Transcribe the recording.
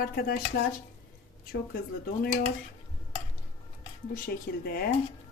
Arkadaşlar çok hızlı donuyor. Bu şekilde.